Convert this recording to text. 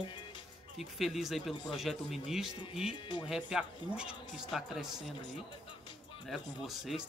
Fico feliz aí pelo projeto Ministro e o rap acústico que está crescendo aí, né, com vocês.